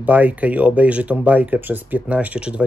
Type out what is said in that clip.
Bajkę i obejrzy tą bajkę przez 15 czy